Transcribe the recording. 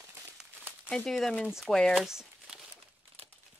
I do them in squares.